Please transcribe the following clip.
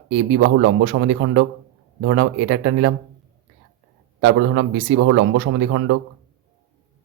AB বাহু লম্ব সমদ্বিখণ্ডক, ধরে নাও এটা একটা নিলাম। তারপর ধরে নাও বিসি বাহু লম্ব সমদ্বিখণ্ডক।